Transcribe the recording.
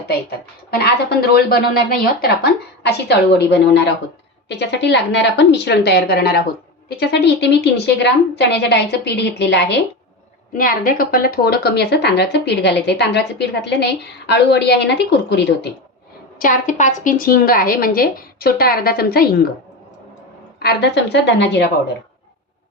येतात. पण आज आपण रोल बनवणार नाही आहोत, तर आपण अशीच अळूवडी बनवणार आहोत. त्याच्यासाठी लागणार आपण मिश्रण तयार करणार आहोत. त्याच्यासाठी इथे मी 300 ग्राम चण्याच्या डाळीचं पीठ घेतलेलं आहे आणि अर्ध्या कपाला थोडं कमी असं तांदळाचं पीठ घालायचं आहे. तांदळाचं पीठ घातल्याने अळूवडी आहे ना ती कुरकुरीत होते. 4 ते 5 पिंच हिंग आहे, म्हणजे छोटा अर्धा चमचा हिंग, अर्धा चमचा धना जिरा पावडर.